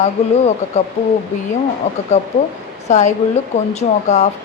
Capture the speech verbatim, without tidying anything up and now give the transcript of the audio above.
రాగులు ఒక కప్పు, బియ్యం ఒక కప్పు, సాయిగుళ్ళు కొంచెం ఒక హాఫ్.